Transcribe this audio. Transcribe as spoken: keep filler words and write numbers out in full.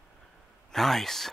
Nice.